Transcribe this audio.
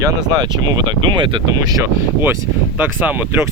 Я не знаю, чому ви так думаєте, тому що ось так само.